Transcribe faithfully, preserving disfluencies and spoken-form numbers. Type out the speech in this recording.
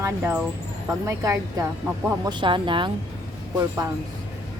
Daw, pag may card ka, makuha mo siya ng four pounds.